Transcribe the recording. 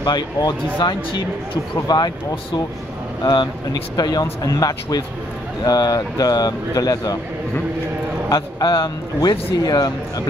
By our design team to provide also an experience and match with the leather. With the